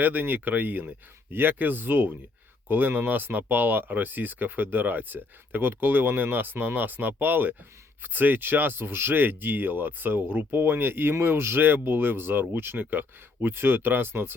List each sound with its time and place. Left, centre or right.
0.0 s speech: right